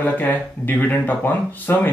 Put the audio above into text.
क्या है? Dividend upon sum.